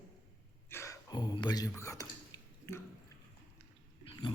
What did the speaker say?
हो, भजी बी खातो.